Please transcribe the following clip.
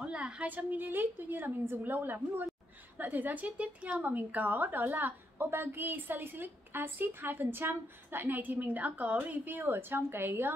Là 200 ml, tuy nhiên là mình dùng lâu lắm luôn. Loại tẩy da chết tiếp theo mà mình có đó là Obagi Salicylic Acid 2%. Loại này thì mình đã có review ở trong cái